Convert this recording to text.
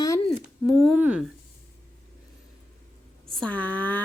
นมุม